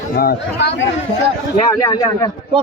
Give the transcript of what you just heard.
আচ্ছা।